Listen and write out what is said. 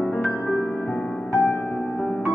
(no speech)